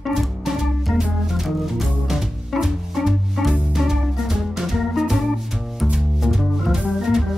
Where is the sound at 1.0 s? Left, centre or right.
Centre.